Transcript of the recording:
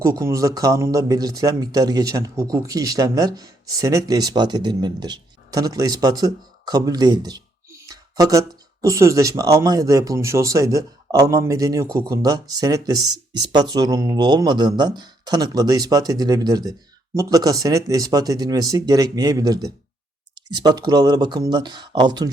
Hukukumuzda kanunda belirtilen miktarı geçen hukuki işlemler senetle ispat edilmelidir. Tanıkla ispatı kabul değildir. Fakat bu sözleşme Almanya'da yapılmış olsaydı Alman medeni hukukunda senetle ispat zorunluluğu olmadığından tanıkla da ispat edilebilirdi. Mutlaka senetle ispat edilmesi gerekmeyebilirdi. İspat kuralları bakımından 6.